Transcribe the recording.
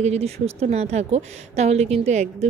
যদি সুস্থ না থাকো তাহলে কিন্তু একদম।